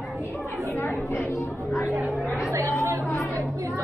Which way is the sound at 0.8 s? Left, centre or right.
Left.